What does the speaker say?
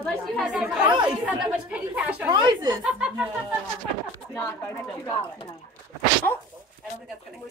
Unless you had that much petty cash on you. Surprises. No. Not by $2. No. Oh. I don't think that's gonna.